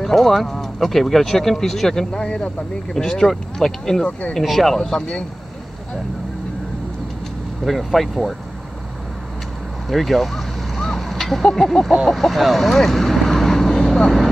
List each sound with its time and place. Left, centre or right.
0.0 s speech: centre
2.1 s speech: left
2.9 s speech: centre
7.6 s speech: centre
9.8 s a sound: centre
11.5 s speech: centre